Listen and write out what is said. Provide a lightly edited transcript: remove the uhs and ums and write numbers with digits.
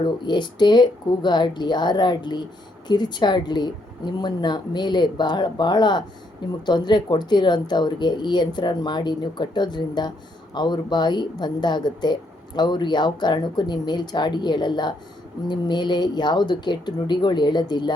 ಎಷ್ಟೇ ಕೂಗಾಡಲಿ, ಹಾರಾಡಲಿ, ಕಿರುಚಾಡಲಿ, ನಿಮ್ಮನ್ನು ಮೇಲೆ ಭಾಳ ಭಾಳ ನಿಮಗೆ ತೊಂದರೆ ಕೊಡ್ತಿರೋಂಥವ್ರಿಗೆ ಈ ಯಂತ್ರನ ಮಾಡಿ ನೀವು ಕಟ್ಟೋದ್ರಿಂದ ಅವ್ರ ಬಾಯಿ ಬಂದಾಗುತ್ತೆ. ಅವರು ಯಾವ ಕಾರಣಕ್ಕೂ ನಿಮ್ಮ ಮೇಲೆ ಚಾಡಿ ಹೇಳಲ್ಲ, ನಿಮ್ಮ ಮೇಲೆ ಯಾವುದು ಕೆಟ್ಟ ನುಡಿಗಳು ಹೇಳೋದಿಲ್ಲ.